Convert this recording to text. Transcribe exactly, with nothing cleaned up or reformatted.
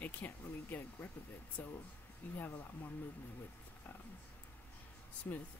It can't really get a grip of it, so you have a lot more movement with um, smooth.